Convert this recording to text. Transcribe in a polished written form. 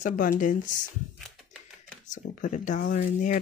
Abundance. So we'll put $1 in there.